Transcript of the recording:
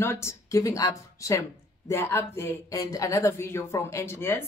Not giving up, Shem. They're up there. And another video from engineers.